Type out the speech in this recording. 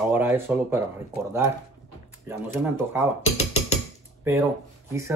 Ahora es solo para recordar. Ya no se me antojaba. Pero quise